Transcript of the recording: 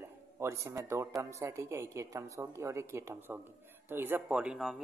है और इसमें दो टर्म्स है, ठीक है, एक ये टर्म्स होगी और एक ये टर्म्स होगी। तो is a polynomial.